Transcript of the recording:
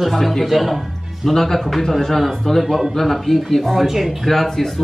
Coś Mam ją takiego. podzielną. No naga kobieta leżała na stole, była ubrana pięknie w O, dzięki. kreację.